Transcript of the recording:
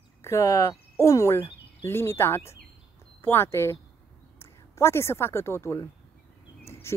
Că omul limitat poate să facă totul. Și